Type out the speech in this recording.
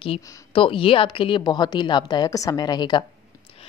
की, तो ये आपके लिए बहुत ही लाभदायक समय रहेगा।